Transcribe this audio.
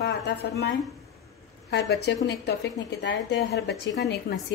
अता फरमाए। हर बच्चे को नेक तौफीक, नेक हिदायत दे, हर बच्चे का नेक नसीब।